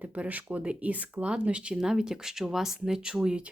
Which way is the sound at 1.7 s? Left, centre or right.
Centre.